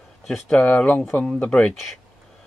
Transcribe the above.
Just along from the bridge.